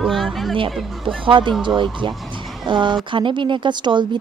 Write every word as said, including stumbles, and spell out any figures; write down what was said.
हमने यहाँ पे बहुत इंजॉय किया। खाने पीने का स्टॉल भी।